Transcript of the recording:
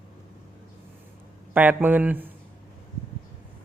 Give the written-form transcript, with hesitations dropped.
80,000